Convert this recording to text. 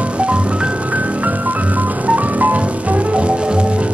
(no speech)